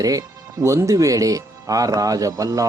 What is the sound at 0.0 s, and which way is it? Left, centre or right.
Speech, right.